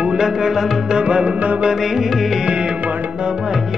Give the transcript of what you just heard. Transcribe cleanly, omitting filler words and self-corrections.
உலகளந்த வல்லவனே வண்ணமயில்.